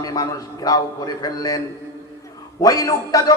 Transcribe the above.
মানুষ ঘেরাও করে ফেললেন। ওই লোকটা।